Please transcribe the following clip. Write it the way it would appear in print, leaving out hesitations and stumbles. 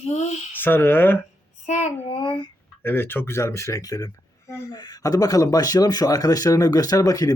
Sarı. Sarı. Evet, çok güzelmiş renklerin. Hadi bakalım başlayalım, şu arkadaşlarına göster bakayım.